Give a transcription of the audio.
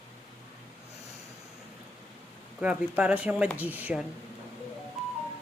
Grabe, para siyang magician.